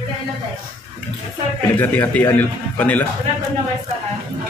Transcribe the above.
Pinaghati-hatian pa nila.